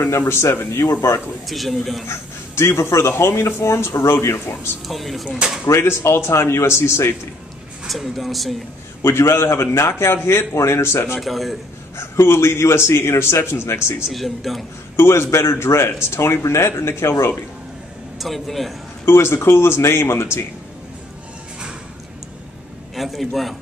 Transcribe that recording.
Number 7, you or Barkley? TJ McDonald. Do you prefer the home uniforms or road uniforms? Home uniform. Greatest all-time USC safety? Tim McDonald Sr. Would you rather have a knockout hit or an interception? Knockout hit. Who will lead USC interceptions next season? TJ McDonald. Who has better dreads, Tony Burnett or Nickell Robey? Tony Burnett. Who has the coolest name on the team? Anthony Brown.